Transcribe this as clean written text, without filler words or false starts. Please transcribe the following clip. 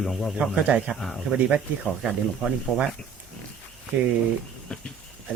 หลวงพ่อพูด เข้าใจครับ โอเค คือพอดีว่าที่ขอโอกาสเรียนหลวงพ่อนี่เพราะว่า คือ